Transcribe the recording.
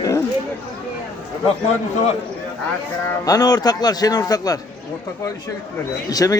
Bak Mustafa. Hani ortaklar, şen ortaklar. Ortaklar işe gittiler ya. İşe mi?